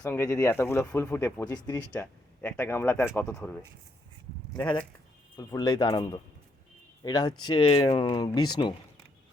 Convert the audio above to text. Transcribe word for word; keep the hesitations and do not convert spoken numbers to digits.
সঙ্গে যদি এতগুলো ফুল ফুটে, পঁচিশ তিরিশটা, একটা গামলাতে আর কত ধরবে? দেখা যাক, ফুল ফুটলেই তো আনন্দ। এটা হচ্ছে বিষ্ণু।